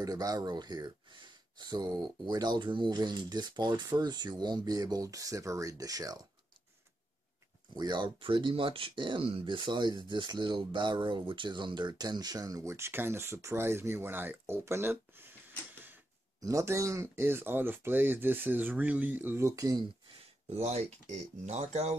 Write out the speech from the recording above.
The barrel here. So without removing this part first, you won't be able to separate the shell. We are pretty much in, besides this little barrel which is under tension, which kind of surprised me when I opened it. Nothing is out of place. This is really looking like a knockout.